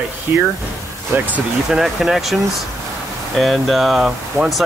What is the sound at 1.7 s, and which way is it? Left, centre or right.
Speech, centre.